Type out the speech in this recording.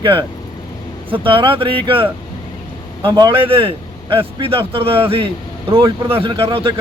ہے۔ 17 تاریخ انبالے دے ایس پی دفتر دا اسیں روس پردرشن کرنا اوتھے۔